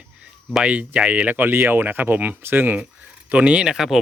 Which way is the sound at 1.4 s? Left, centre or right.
Right.